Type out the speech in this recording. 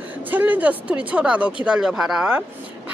챌린저 스토리 쳐라. 너 기다려봐라.